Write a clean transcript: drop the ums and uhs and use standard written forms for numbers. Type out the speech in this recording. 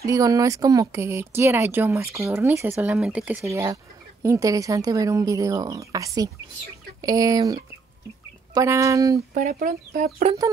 Digo, no es como que quiera yo más codornices, solamente que sería interesante ver un video así. Para pronto.